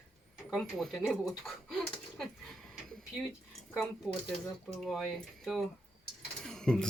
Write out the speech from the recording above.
Компоти, не водку. П'ють компоти, запивають. То.